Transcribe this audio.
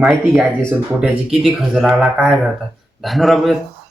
माहिती घ्यायची असेल पोट्याची, किती खर्च लागला, काय करतात धानोरा.